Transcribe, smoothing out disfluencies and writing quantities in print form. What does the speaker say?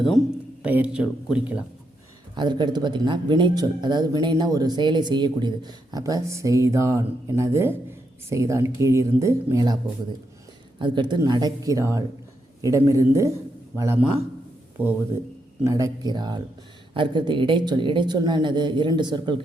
பெயர்ச்சொல் குறிக்கலாம். அதற்கடுத்து பார்த்திங்கன்னா வினைச்சொல். அதாவது வினைனா ஒரு செயலை செய்யக்கூடியது. அப்போ செய்தான், என்னது? செய்தான், கீழிருந்து மேலாக போகுது. அதுக்கடுத்து நடக்கிறாள், இடமிருந்து வலமாக போகுது, நடக்கிறாள். அதுக்கடுத்து இடைச்சொல். இடைச்சொல்னா என்னது? இரண்டு சொற்களுக்கு.